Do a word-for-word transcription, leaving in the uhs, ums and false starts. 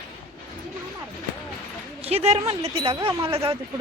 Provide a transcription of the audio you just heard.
खिदर म्हणलं तिला ग, मला जाऊ दे पुढं.